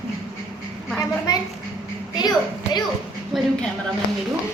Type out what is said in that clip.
Cameraman തരൂ, വരൂ. വരൂ ക്യാമറാമാൻ, വരൂ.